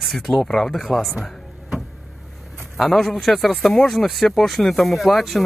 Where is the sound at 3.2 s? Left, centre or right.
Centre.